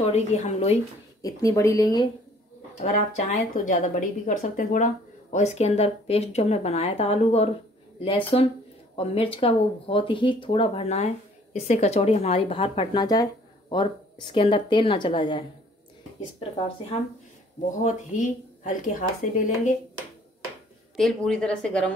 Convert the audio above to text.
कचौड़ी की हम लोई इतनी बड़ी लेंगे, अगर आप चाहें तो ज़्यादा बड़ी भी कर सकते हैं थोड़ा। और इसके अंदर पेस्ट जो हमने बनाया था आलू और लहसुन और मिर्च का, वो बहुत ही थोड़ा भरना है, इससे कचौड़ी हमारी बाहर फट ना जाए और इसके अंदर तेल ना चला जाए। इस प्रकार से हम बहुत ही हल्के हाथ से बेलेंगे। तेल पूरी तरह से गर्म।